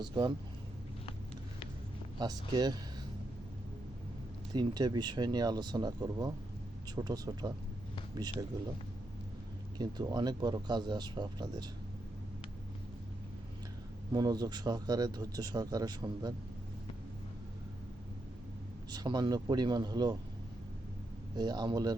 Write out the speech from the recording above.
গণ, আজকে তিনটে বিষয় নিয়ে আলোচনা করব। ছোট ছোট বিষয়গুলো কিন্তু অনেক বড় কাজে আসবে আপনাদের। মনোযোগ সহকারে, ধৈর্য সহকারে শুনবেন। সামান্য পরিমাণ হলো এই আমলের।